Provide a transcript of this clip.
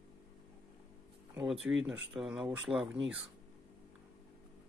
Вот видно, что она ушла вниз.